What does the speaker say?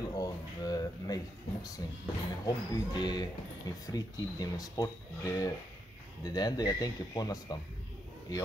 Av mig, boxning. Det är min hobby, det är min fritid, det är min sport. Det är det enda jag tänker på nästan.